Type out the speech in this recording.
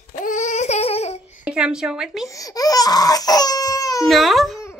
You come show with me? No?